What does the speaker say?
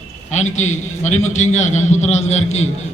ఆయనకి మరి ముఖ్యంగా గణపతిరాజు గారికి.